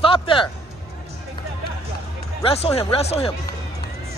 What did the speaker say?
Stop there. Wrestle him, wrestle him.